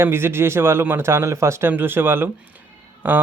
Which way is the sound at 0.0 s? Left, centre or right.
Right.